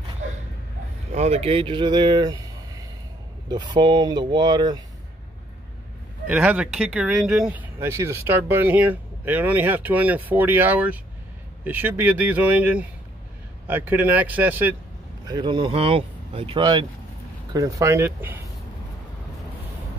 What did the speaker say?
All the gauges are there. The foam, the water. It has a kicker engine. I see the start button here. It only has 240 hours. It should be a diesel engine. I couldn't access it. I don't know how. I tried, couldn't find it.